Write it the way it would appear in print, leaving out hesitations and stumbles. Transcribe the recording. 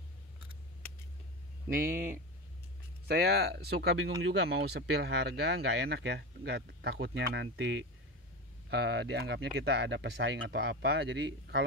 Ini saya suka bingung juga mau sepil harga, nggak enak ya, nggak takutnya nanti dianggapnya kita ada pesaing atau apa. Jadi kalau